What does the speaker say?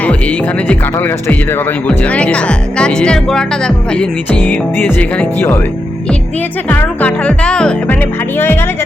তো এইখানে যে কাঁঠাল গাছটা, এই যেটার কথা আমি বলছিলাম, মানে গাছটার গোড়াটা দেখো। এই যে নিচে ইট দিয়েছে, এখানে কি হবে? ইট দিয়েছে কারণ কাঁঠালটা মানে ভারী হয়ে গেলে।